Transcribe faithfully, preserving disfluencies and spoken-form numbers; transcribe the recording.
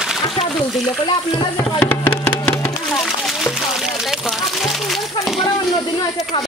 আশা দুল দিল, বলে আপনারা যে কয়দিন আপনারা দুজন খালি করে অন্যদিনও এসে খাবেন।